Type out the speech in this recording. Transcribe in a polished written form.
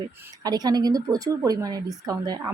আর এখানে কিন্তু প্রচুর পরিমাণে ডিসকাউন্ট দেয়।